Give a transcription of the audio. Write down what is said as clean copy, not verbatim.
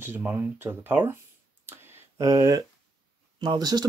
To monitor the power. Now the system.